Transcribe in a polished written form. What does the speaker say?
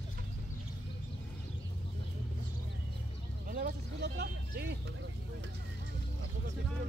¿No le vas a subir la otra? Sí.